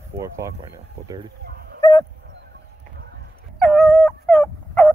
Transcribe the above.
4 o'clock right now, 4:30.